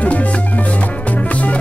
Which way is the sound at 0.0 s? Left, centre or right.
Left.